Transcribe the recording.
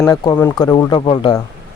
না কমেন্ট করে উল্টাপাল্টা।